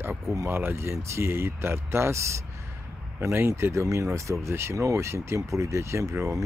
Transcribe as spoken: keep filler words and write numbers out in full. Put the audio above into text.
Acum al agenției ITAR-TASS, înainte de o mie nouă sute optzeci și nouă și în timpul lui decembrie.